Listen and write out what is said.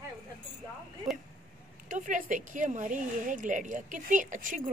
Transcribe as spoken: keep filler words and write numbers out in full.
तो फ्रेंड्स देखिए हमारी ये है ग्लैडिया, कितनी अच्छी।